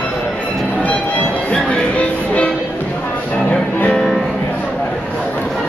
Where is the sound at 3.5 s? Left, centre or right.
Left.